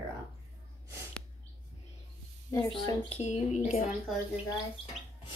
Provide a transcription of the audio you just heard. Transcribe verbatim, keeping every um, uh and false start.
They're so cute. You got This one closed his eyes.